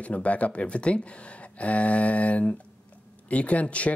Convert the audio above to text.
Back up everything, and you can check.